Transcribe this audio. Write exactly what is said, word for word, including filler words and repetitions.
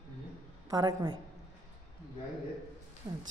Park में। जाएंगे। अच्छा।